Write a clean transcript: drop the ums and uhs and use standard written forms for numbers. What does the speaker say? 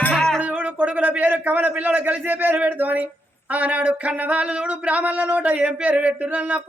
అప్పుడు చూడు కొడుకుల పేరు కమల పిల్లలు కలిసే పేరు పెడతామని ఆనాడు కన్నవాళ్ళు చూడు బ్రాహ్మణుల నోట ఏం పేరు పెట్టుర్రన్నప్పుడు.